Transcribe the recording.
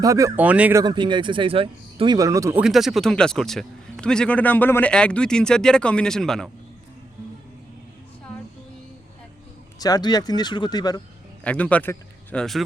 ভাবে অনেক রকম ফিঙ্গার এক্সারসাইজ হয়। তুমি বলো নতুন, ও কিন্তু আজকে প্রথম ক্লাস করছে, তুমি যে কোনোটা নাম বলো, মানে 1 2 3 4 দিয়ে একটা কম্বিনেশন বানাও। 4 2 1 3। 4 2 1 3 দিয়ে শুরু করতেই পারো, একদম পারফেক্ট। শুরু।